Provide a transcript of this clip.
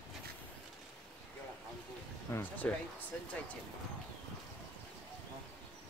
有了，好，嗯，下来身再剪。